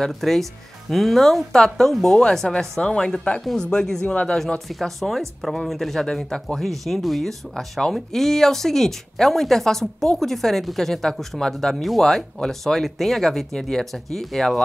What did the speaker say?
03. Não tá tão boa essa versão, ainda tá com uns bugzinhos lá das notificações, provavelmente eles já devem estar corrigindo isso, a Xiaomi. E é o seguinte, é uma interface um pouco diferente do que a gente tá acostumado da MIUI. Olha só, ele tem a gavetinha de apps aqui, é a